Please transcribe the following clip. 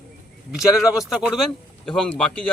বিচারের ব্যবস্থা করবেন এবং বাকি।